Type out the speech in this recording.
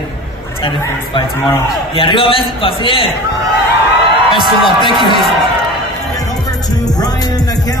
Excited for this fight tomorrow. Y arriba México, así es. Best of luck. Thank you, Jesus. Over to Brian.